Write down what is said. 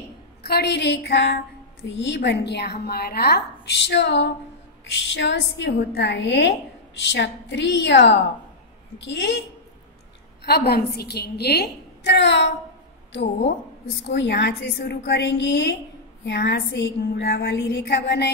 खड़ी रेखा। तो ये बन गया हमारा क्ष। क्ष से होता है क्षत्रिय। ओके, अब हम सीखेंगे त्र। तो उसको यहाँ से शुरू करेंगे। यहाँ से एक मुड़ा वाली रेखा बनाएंगे।